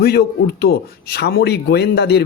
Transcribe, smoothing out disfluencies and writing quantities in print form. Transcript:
অভিযোগ উঠত সামরিক গোয়েন্দাদের।